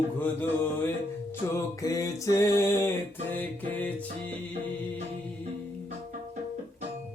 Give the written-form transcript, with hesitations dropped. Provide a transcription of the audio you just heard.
মুগ্ধ হয়ে চোখে চেয়ে থেকেছি।